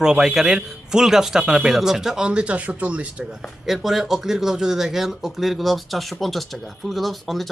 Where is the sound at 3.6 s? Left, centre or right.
Centre.